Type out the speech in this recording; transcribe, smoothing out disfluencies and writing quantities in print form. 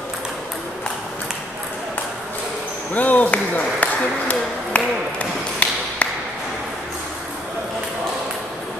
Bravo Filiz Hanım. İşte böyle ya. Bravo.